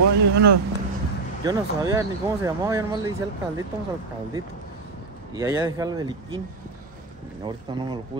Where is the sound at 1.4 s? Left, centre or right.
Centre.